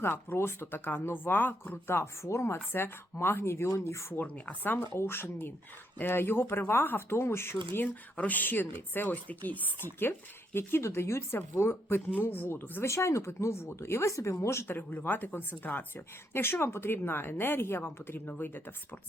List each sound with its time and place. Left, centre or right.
0.0 s a woman's voice: left
4.1 s a woman's voice: left
8.1 s a woman's voice: left
12.9 s a woman's voice: left
14.8 s a woman's voice: left